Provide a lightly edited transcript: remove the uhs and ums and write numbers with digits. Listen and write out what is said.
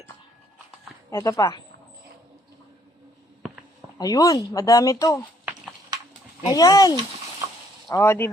Ito pa. Ayun, madami to. Ayan. Oh, di.